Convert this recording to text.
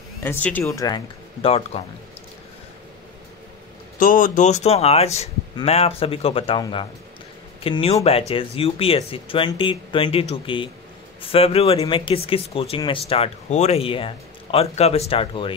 instituterank.com। तो दोस्तों, आज मैं आप सभी को बताऊंगा कि new batches UPSC 2022 की फरवरी में किस किस कोचिंग में स्टार्ट हो रही है और कब स्टार्ट हो रही है।